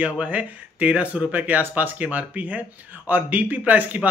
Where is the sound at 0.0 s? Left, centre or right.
Right.